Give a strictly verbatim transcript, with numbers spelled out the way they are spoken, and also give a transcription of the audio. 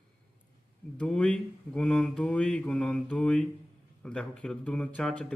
দুই গুণন দুই গুণন দুই, দেখো কী হলো, দু গুণন চার, চার।